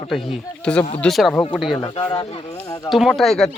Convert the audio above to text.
कुठं ही तुझा दुसरा भाऊ कुठे गेला? तू मोठा आहे का?